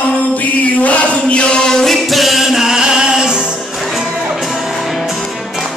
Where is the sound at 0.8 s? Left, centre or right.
Left.